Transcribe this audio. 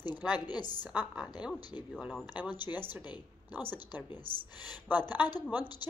Like this. They won't leave you alone. I want you yesterday. No, Sagittarius. But I don't want to